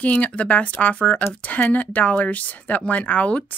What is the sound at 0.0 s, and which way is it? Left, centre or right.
Speech, left.